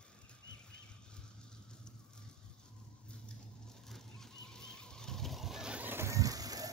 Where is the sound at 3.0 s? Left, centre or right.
Centre.